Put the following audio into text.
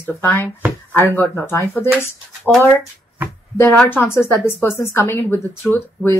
Of time. I don't got no time for this. Or there are chances that this person's coming in with the truth,